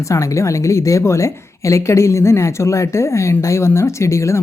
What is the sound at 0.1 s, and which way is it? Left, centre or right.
Speech, left.